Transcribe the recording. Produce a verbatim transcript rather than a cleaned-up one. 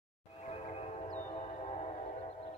(no speech)